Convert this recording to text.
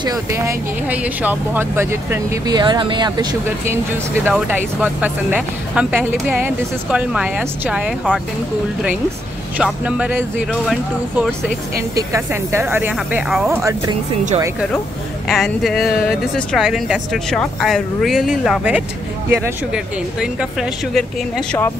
होते हैं। ये है ये शॉप बहुत बजट फ्रेंडली भी है और हमें यहाँ पे sugar cane juice without ice बहुत पसंद है। हम पहले भी आए हैं। This is called Maya's Chai hot and cool drinks. Shop number है 01246 इन टिक्का सेंटर और यहाँ पे आओ और ड्रिंक्स इंजॉय करो। And this is tried and tested shop, I really love it. ये रहा शुगर केन, तो इनका fresh sugar cane है। शॉप।